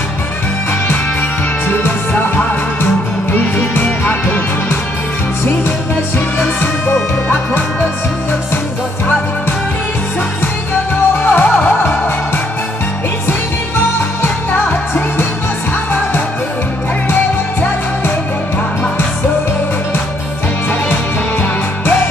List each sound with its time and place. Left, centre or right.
1.7 s music: left
5.4 s music: left
11.3 s music: left
13.7 s music: left
17.1 s music: left
20.9 s music: left